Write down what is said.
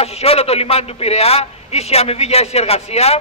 Σε όλο το λιμάνι του Πειραιά, ίση αμοιβή για ίση εργασία.